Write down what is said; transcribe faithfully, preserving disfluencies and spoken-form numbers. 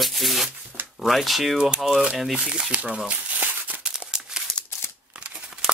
With the Raichu Holo and the Pikachu promo.